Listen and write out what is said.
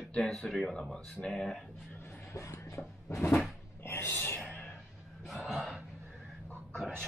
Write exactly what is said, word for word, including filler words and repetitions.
充填するようなものですね。よし。こっから。